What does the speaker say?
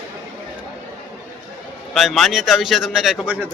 કાંઈ માન્યતા વિશે તમને કાંઈ ખબર છે?